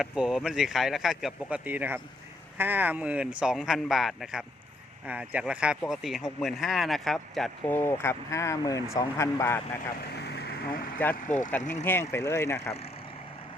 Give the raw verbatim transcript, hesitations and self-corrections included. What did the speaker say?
โปรมันสิขายราคาเกือบปกตินะครับ ห้าหมื่นสองพัน บาทนะครับ อ่าจากราคาปกติ หกหมื่นห้าพันนะครับ จัดโปรครับ ห้าหมื่นสองพัน บาทนะครับ เอาจัดโปรกันแห้งๆไปเลยนะครับ